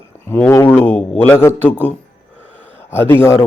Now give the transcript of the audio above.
முழு உலகத்துக்கும் அதிகாரம்.